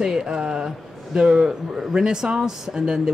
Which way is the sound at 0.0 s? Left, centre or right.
Centre.